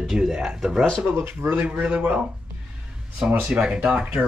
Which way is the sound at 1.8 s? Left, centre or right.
Right.